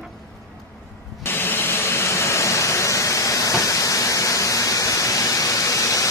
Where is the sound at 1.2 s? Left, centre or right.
Left.